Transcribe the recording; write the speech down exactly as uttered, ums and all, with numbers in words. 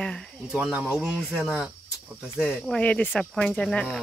Nti ɔnam a wobɛhu sɛ na ɔpɛ sɛ Wɔyɛ disappointed na.